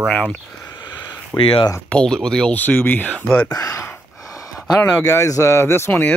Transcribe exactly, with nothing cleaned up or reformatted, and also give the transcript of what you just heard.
Around. We uh, pulled it with the old Subi, but I don't know, guys. Uh, this one is.